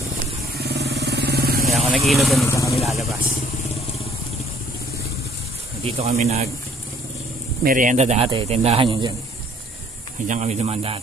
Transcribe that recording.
Kaya kung nag-ilog kami, dito kami lalabas. Dito kami nag merienda dati, tindahan yun dyan. Diyan kami dumaan dati.